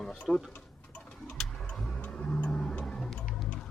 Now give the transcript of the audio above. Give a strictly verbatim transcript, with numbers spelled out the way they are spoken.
У нас тут?